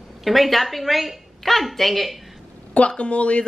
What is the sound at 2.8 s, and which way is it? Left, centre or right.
Speech, left.